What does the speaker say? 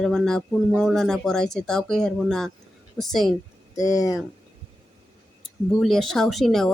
না, কোন মৌলানা পড়াইছে তাও কই হারবো না, বুঝছেন? তে বুবলিয়ার সাহসী না।